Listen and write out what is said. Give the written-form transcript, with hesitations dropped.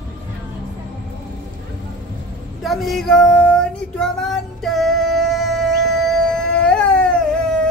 Tu amigo ni tu amante.